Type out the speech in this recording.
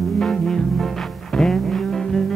And you.